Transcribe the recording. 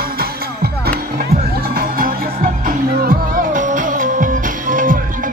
Just let me know.